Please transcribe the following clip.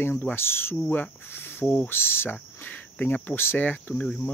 Sendo a sua força. Tenha por certo, meu irmão,